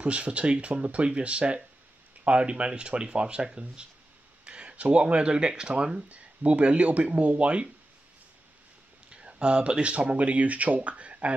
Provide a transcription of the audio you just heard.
Was fatigued from the previous set. I only managed 25 seconds. So what I'm going to do next time will be a little bit more weight, but this time I'm going to use chalk and